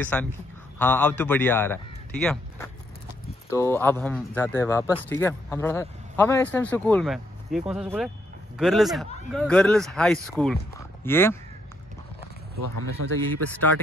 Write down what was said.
की। हाँ अब तो बढ़िया आ रहा है, ठीक है। तो अब हम जाते हैं वापस, ठीक है। हम थोड़ा सा, हम हैं इस टाइम स्कूल में। ये कौन सा स्कूल है? Girls high school ये। तो हमने सोचा यहीं पे स्टार्टिंग।